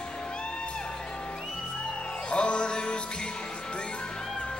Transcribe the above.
All I do is keep the beat.